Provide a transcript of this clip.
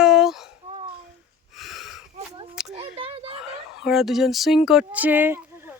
ওরা দুজন সুইং করছে।